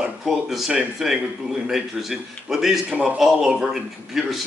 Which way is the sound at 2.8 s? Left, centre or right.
Right.